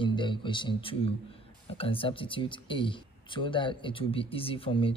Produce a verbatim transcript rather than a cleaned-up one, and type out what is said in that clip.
In the equation two, I can substitute A so that it will be easy for me.